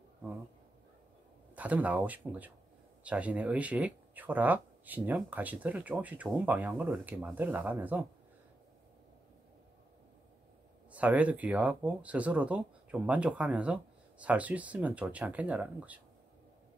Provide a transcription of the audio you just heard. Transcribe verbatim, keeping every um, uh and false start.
어, 다듬어 나가고 싶은 거죠. 자신의 의식, 철학, 신념, 가치들을 조금씩 좋은 방향으로 이렇게 만들어 나가면서 사회도 기여하고 스스로도 좀 만족하면서 살 수 있으면 좋지 않겠냐라는 거죠.